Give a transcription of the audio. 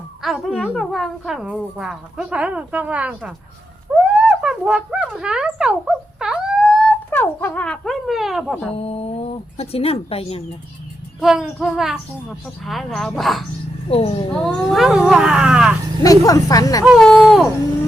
เอาไปหยังก็วางข้างลูกว่าคือใครก็วางค่ะโอ้ตำรวจนำหาเจ้าก็ตามเจ้าขนาดเลยแม่บอก โอ้เขาสินำไปหยังล่ะ เพิ่นว่ากูหาไปขายแล้วบ่า โอ้ เพิ่นว่า ในความฝันน่ะ โอ้